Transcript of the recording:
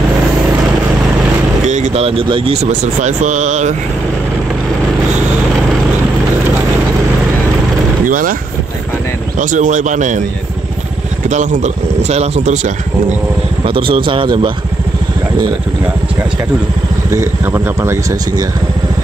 Oke, kita lanjut lagi Sobat Survivor. Gimana? Mulai panen. Oh, sudah mulai panen. Kita langsung saya langsung terus kah? Oh. Matur suwun sangat ya, Mbah. Enggak, dulu, enggak dulu. Jadi kapan-kapan lagi saya singgah.